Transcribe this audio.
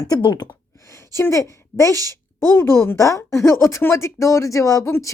Bulduk. Şimdi 5 bulduğumda otomatik doğru cevabım çıktı.